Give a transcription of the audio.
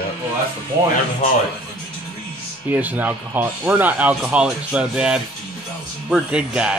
Well, that's the point. Alcoholic. He is an alcoholic. We're not alcoholics, though, Dad. We're good guys.